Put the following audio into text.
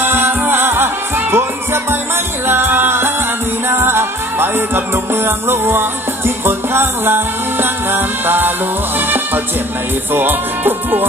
คนจะไปไม่ลา นี่นาไปกับหนุ่มเมืองหลวงที่คนข้างหลังนั่งน้ำตาลวงเขาเจ็บในสวงพุ่มพวง